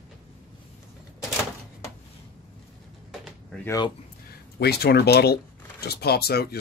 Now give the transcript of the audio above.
There you go. Waste toner bottle just pops out. You